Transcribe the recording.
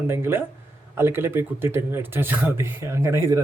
ഉണ്ടെങ്കിൽ അലക്കലെ പോയി കുത്തിയിട്ട് എടുത്ത് വെച്ചാൽ മതി. അങ്ങനെ ഇതിന്.